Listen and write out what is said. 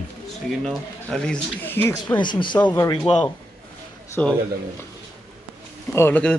So you know, at least he explains himself very well. So, oh, look at the.